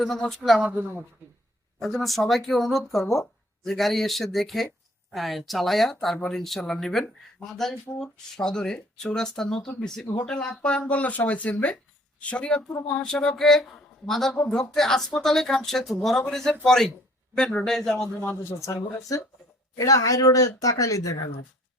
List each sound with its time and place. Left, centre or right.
0.3 s speech: centre
0.6 s speech: right
1.8 s speech: centre
18.4 s speech: left